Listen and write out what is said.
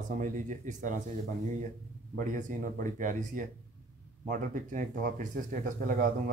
समझ लीजिए इस तरह से ये बनी हुई है, बड़ी हसीन और बड़ी प्यारी सी है। मॉडल पिक्चर एक दफ़ा फिर से स्टेटस पे लगा दूँगा।